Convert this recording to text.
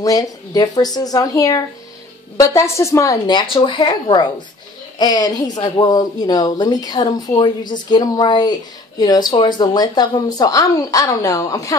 Length differences on here, but that's just my natural hair growth. And he's like, well, you know, let me cut them for you, just get them right, you know, as far as the length of them. So I don't know. I'm kind